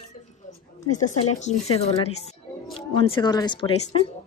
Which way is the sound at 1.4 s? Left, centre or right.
Left.